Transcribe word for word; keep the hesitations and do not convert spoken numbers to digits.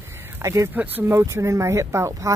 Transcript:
I did put some Motrin in my hip belt pocket.